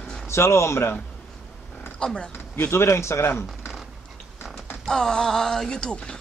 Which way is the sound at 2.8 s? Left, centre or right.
Left.